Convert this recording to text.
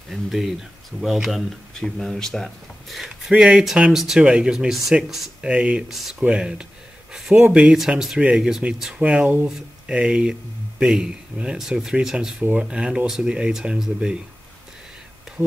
Indeed. So well done if you've managed that. 3a times 2a gives me 6a squared. 4b times 3a gives me 12ab, right? So 3 times 4 and also the a times the b.